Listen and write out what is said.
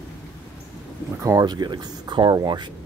My car's getting a car wash.